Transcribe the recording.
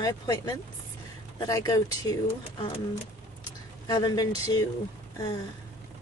My appointments that I go to. I haven't been to